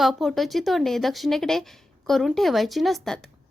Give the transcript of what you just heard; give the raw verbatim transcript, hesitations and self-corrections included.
फोटोची तोंडे दक्षिणेकडे करून ठेवायची नसतात.